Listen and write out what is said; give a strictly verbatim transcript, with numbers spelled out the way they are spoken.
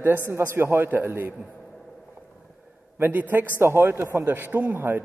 Dessen, was wir heute erleben. Wenn die Texte heute von der Stummheit